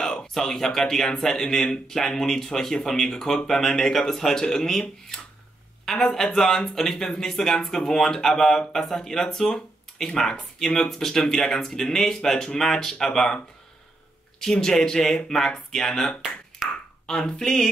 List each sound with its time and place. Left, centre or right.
0.0 s speech: centre
14.4 s speech: centre
16.6 s a sound: centre
17.0 s speech: centre